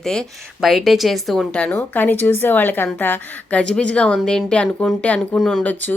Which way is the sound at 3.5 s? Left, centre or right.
Centre.